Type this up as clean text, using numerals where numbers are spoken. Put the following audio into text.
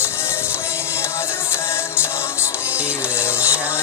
We will.